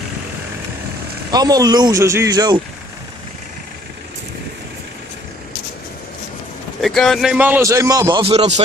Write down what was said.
Allemaal losers hier zo. Ik neem alles even op, hoor, voor op.